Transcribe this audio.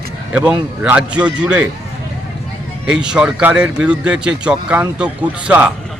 এবং রাজ্য জুড়ে এই সরকারের বিরুদ্ধে যে চক্রান্ত কুৎসা।